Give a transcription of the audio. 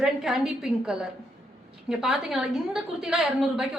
Candy pink colour. இங்கே பார்த்தீங்கன்னா இந்த குர்த்திலாம் 200 ரூபாய்க்கு.